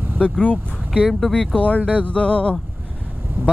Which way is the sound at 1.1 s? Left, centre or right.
Centre.